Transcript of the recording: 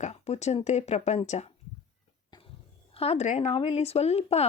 ಪುಚ್ಚಂತೆ ಪ್ರಪಂಚ. ಆದರೆ ನಾವಿಲ್ಲಿ ಸ್ವಲ್ಪ.